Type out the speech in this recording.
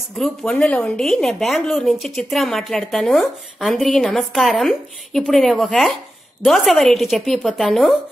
Group 1లో ఉండి నేను బెంగళూరు నుంచి చిత్ర మాట్లాడతాను. అందరికీ నమస్కారం. ఇప్పుడు నేను ఒక దోశ వెరైటీ చెప్పిపోతాను.